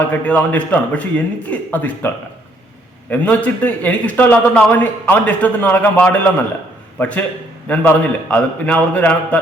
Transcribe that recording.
കെട്ടിയത് അവന്റെ ഇഷ്ടമാണ്. പക്ഷെ എനിക്ക് അത് ഇഷ്ടമല്ല എന്ന് വെച്ചിട്ട് എനിക്കിഷ്ടമല്ലാത്തതുകൊണ്ട് അവന് അവന്റെ ഇഷ്ടത്തിന് നടക്കാൻ പാടില്ലെന്നല്ല. പക്ഷെ ഞാൻ പറഞ്ഞില്ലേ, അത് പിന്നെ അവർക്ക്.